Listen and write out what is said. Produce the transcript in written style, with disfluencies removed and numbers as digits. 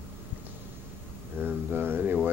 And anyway.